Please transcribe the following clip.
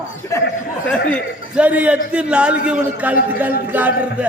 சரி சரி, எத்தனை நாளைக்கு உனக்கு கழுத்து கழுத்து காட்டுறது?